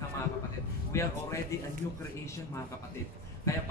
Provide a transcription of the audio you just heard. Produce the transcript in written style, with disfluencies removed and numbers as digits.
Mga kapatid. We are already a new creation, mga kapatid. Kaya